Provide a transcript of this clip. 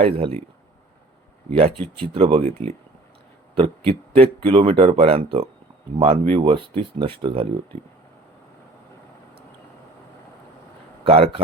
झाली याची चित्र बघितली तर कित्येक किलोमीटरपर्यंत मानवी वस्तीच नष्ट झाली होती. कारखाने.